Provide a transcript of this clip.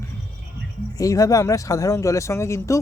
এইভাবে আমরা সাধারণ জলের সঙ্গে কিন্তু।